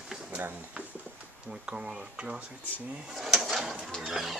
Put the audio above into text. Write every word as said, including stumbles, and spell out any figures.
Grande. Muy cómodo el closet, sí. Muy bueno.